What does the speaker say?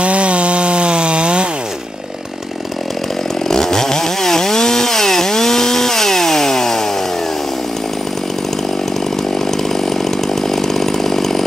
(no speech)